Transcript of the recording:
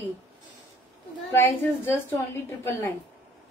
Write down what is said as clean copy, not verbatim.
Price is just only 999।